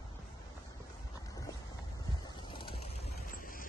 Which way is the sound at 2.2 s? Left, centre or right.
Centre.